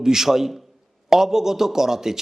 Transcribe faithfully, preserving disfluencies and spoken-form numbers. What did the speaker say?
বিষয় অবগত করাতে।